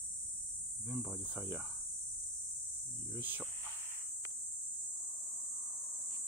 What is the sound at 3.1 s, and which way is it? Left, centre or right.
Speech, right.